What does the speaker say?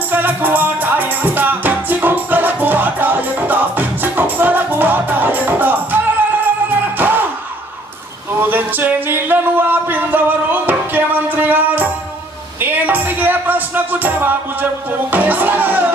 కుక్కలకు వాటా ఎంత? పిచ్చి కుక్కలకు వాటా ఎంత? పిచ్చి కుక్కలకు వాటా ఎంత? నువ్వు తెచ్చే నీళ్లను ఆపిందెవరు ముఖ్యమంత్రి గారు? నేను అడిగే ప్రశ్నకు జవాబు చెప్పు.